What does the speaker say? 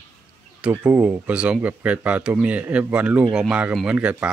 ตัวผู้ผสมกับไก่ป่าตัวเมีย F1 ลูกออกมาก็เหมือนไก่ป่า